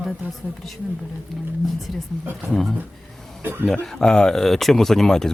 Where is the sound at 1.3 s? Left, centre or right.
Centre.